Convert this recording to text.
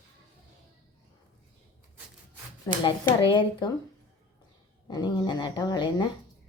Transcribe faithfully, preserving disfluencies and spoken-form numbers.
എല്ലാവർക്കും അറിയായിരിക്കും. ഞാനിങ്ങനെ കേട്ടോ കളയുന്നത്.